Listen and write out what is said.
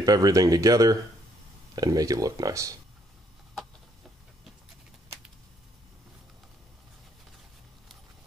Everything together and make it look nice.